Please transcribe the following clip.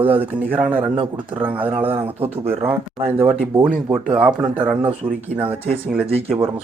அதுக்கு நிகரான ரன்னை கொடுத்துட்றாங்க. அதனால தான் நாங்கள் தோற்று போயிடுறோம். ஆனால் இந்த வாட்டி பவுலிங் போட்டு ஆப்பனண்ட்டை ரன்னை சுருக்கி நாங்கள் சேசிங்கில் ஜெயிக்க போகிறோம்.